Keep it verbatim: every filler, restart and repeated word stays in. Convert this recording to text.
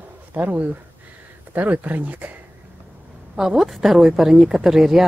Вторую, второй парник. А вот второй парник, который рядом.